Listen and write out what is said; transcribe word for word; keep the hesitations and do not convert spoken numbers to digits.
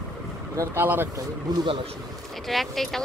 এটার কালার একটাই, blue colour শুধু। এটার একটাই কালার।